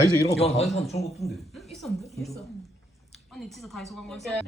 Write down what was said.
다이소 이런 거 야, 다이소 좋은 거 없던데. 응? 있었는데? 있어. 언니 진짜 다이소 간 거였어?